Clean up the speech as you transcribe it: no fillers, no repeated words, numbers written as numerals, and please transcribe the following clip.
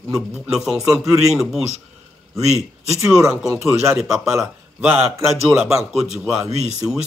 ne fonctionne, plus rien ne bouge. Oui, si tu veux rencontrer le genre des papas là, va à Kradjo là-bas en Côte d'Ivoire. Oui, c'est où?